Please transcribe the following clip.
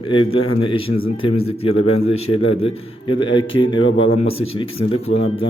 Evde hani eşinizin temizlik ya da benzeri şeylerdir ya da erkeğin eve bağlanması için ikisini de kullanabilen.